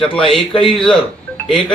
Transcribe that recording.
त्यातला एकही जर एक.